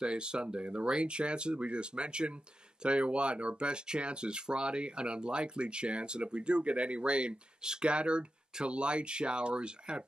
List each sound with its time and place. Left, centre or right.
0.0 s speech: right
7.6 s speech: right
7.9 s speech: right